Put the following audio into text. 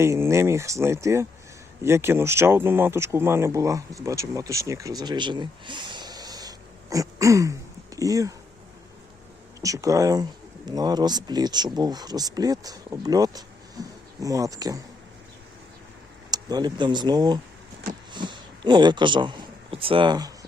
Її не міг знайти. Я кинув ще одну маточку, в мене була. Бачив, маточник розгрижений. І чекаємо на розплід, щоб був розплід, обльот матки. Далі будемо знову. Ну, я кажу, оце.